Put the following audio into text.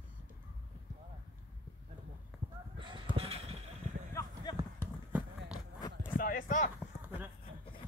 Yes da, yes da!